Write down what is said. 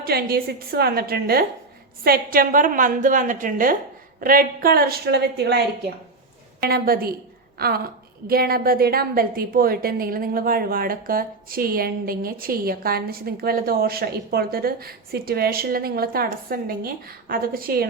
26 വന്നിട്ടുണ്ട്. September month വന്നിട്ടുണ്ട്. Red colour ഇഷ്ടമുള്ള വ്യക്തികളായിരിക്കാം. ഗണപതി, ഗണപതിയുടെ അമ്പലത്തിൽ പോയിട്ട് എന്തെങ്കിലും നിങ്ങൾ വഴിപാടൊക്കെ ചെയ്യണ്ടെങ്കിൽ ചെയ്യുക. കാരണം വെച്ചാൽ നിങ്ങൾക്ക് വല്ല ദോഷം ഇപ്പോഴത്തെ ഒരു സിറ്റുവേഷനിൽ നിങ്ങൾ തടസ്സം ഉണ്ടെങ്കിൽ അതൊക്കെ ചെയ്യണം.